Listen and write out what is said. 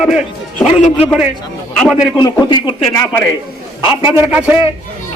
ষড়যন্ত্র করে আমাদের কোনো ক্ষতি করতে না পারে। আপনাদের কাছে।